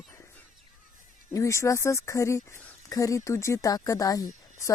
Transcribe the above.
विश्वासच खरी खरी तुझी ताकद आहे.